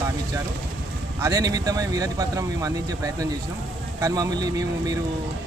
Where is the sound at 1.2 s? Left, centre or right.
Centre.